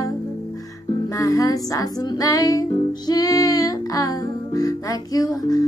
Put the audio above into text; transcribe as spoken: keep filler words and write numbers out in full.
My head starts to mashing up like you.